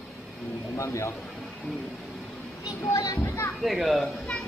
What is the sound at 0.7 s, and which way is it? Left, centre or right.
Speech, left.